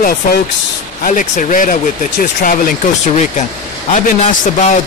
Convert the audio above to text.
Hello folks, Alex Herrera with the Chiz Travel in Costa Rica. I've been asked about